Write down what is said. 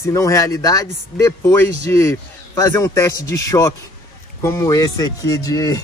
Se não realidades, depois de fazer um teste de choque como esse aqui de